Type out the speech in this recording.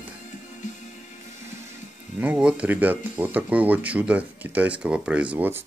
Ну вот, ребят, вот такое вот чудо китайского производства.